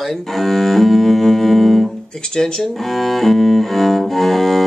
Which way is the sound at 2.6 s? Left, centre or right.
Centre.